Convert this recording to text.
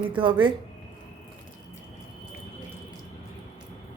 নিতে হবে।